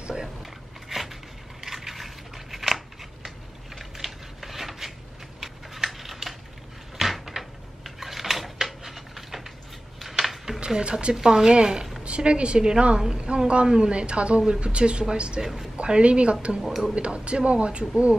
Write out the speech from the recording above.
제 자취방에 실외기실이랑 현관문에 자석을 붙일 수가 있어요. 관리비 같은 거 여기다 찝어가지고.